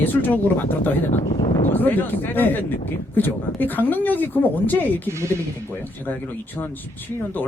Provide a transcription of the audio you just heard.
예술적으로 만들었다고 해야 되나? 그런 느낌. 세련된 느낌? 그죠? 약간. 이 강릉역이 그러면 언제 이렇게 리모델링이 된 거예요? 제가 알기로 2017년도.